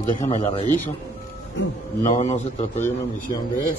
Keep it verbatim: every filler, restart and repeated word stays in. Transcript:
Déjame la reviso. No, no se trató de una omisión de